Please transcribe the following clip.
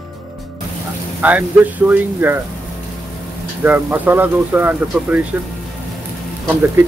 I am just showing the masala dosa and the preparation from the kitchen.